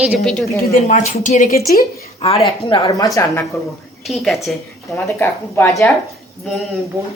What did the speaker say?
এই যে পিটুদের মাছ ফুটিয়ে রেখেছি, আর এখন আর মাছ রান্না করব। ঠিক আছে, তোমাদের কাকুর বাজার বোন।